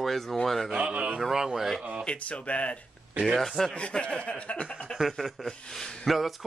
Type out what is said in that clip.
Ways than one, I think. In the wrong way. Uh-oh. It's so bad. Yeah. No, that's cool.